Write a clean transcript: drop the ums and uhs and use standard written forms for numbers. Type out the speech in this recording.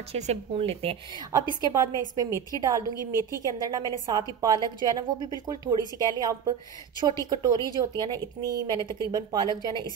अच्छे से भून लेते हैं। अब इसके बाद मैं इसमें मेथी डाल दूंगी। मेथी के अंदर ना मैंने साथ ही पालक जो है ना वो भी बिल्कुल थोड़ी सी कह लें आप, छोटी कटोरी जो होती है ना इतनी मैंने तकरीबन पालक जो है ना।